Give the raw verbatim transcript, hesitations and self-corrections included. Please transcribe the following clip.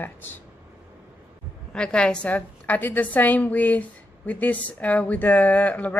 Batch. Okay, so I did the same with with this uh, with the.